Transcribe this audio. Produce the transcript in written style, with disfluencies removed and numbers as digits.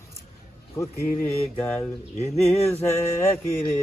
Ko kiri gal ini se kiri.